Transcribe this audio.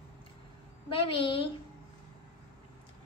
Baby.